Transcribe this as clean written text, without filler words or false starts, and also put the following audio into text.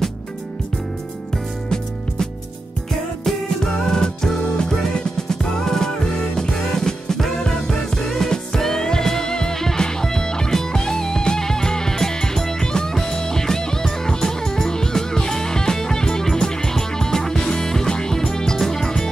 Can't be love too great, for it can't manifest itself.